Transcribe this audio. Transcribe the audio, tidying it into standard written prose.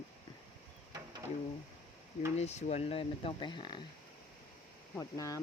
อยู่ในสวนเลย มันต้องไปหา หดน้ำ